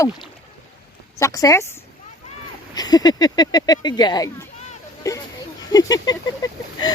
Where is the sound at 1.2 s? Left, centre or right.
Centre.